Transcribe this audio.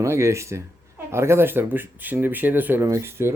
Buna geçti. Evet. Arkadaşlar bu şimdi bir şey de söylemek istiyorum.